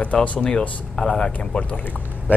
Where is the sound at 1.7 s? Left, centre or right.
Left.